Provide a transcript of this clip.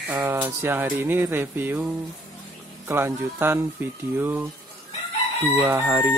Siang hari ini review kelanjutan video 2 hari.